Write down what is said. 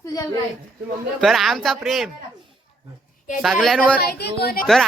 तर आमचा प्रेम सगळ्यांवर तर.